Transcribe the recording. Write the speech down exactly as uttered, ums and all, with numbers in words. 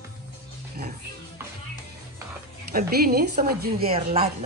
Waaw, bii nii sama jinjeer laaj la.